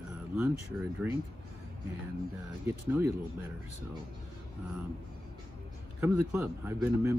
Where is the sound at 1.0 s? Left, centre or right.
Centre.